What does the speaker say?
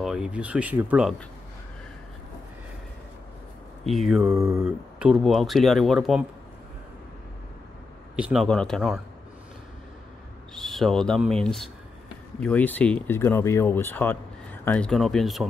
If you switch your plug, your turbo auxiliary water pump is not gonna turn on. So that means your AC is gonna be always hot and it's gonna be in some